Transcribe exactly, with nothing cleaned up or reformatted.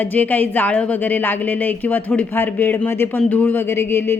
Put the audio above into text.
जे काही जाळं वगैरे लागलेलं आहे किंवा थोडीफार बेडमध्ये पण धूळ वगैरे गेलेली.